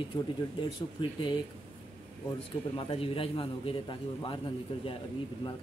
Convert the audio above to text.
छोटी जो 150 फीट है एक, और उसके ऊपर माता जी विराजमान हो गए थे ताकि वो बाहर ना निकल जाए। और ये भीनमाल।